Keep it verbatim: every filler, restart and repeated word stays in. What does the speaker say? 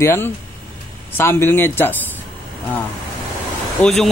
Kemudian sambil ngecas. Nah, ujung.